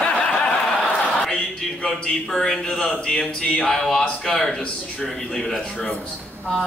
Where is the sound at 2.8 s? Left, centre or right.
Centre.